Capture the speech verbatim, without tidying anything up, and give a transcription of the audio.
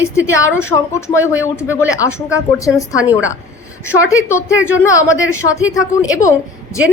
পরিস্থিতি আরও সংকটময় হয়ে উঠবে বলে আশঙ্কা করছেন স্থানীয়রা। সঠিক তথ্যের জন্য আমাদের সাথেই থাকুন এবং জেনে।